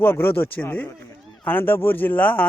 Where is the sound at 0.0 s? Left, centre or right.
Left.